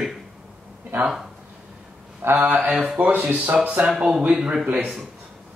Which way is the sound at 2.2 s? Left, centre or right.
Right.